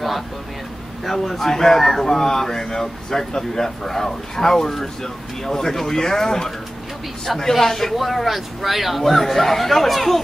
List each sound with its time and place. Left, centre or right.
1.0 s speech: centre